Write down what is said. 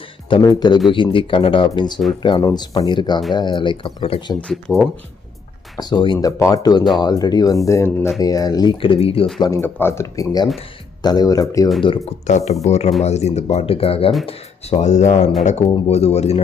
தமிழ், தெலுங்கு, ஹிந்தி, கன்னடா அப்படின்னு சொல்லிட்டு அனௌன்ஸ் பண்ணியிருக்காங்க லைக்கா ப்ரொடக்ஷன்ஸ் இப்போது. ஸோ இந்த பாட்டு வந்து ஆல்ரெடி வந்து நிறைய லீக்கடு வீடியோஸ்லாம் நீங்கள் பார்த்துருப்பீங்க. தலைவர் அப்படியே வந்து ஒரு குத்தாட்டம் போடுற மாதிரி இந்த பாட்டுக்காக. ஸோ அதுதான் நடக்கவும் போது ஒரிஜினல்.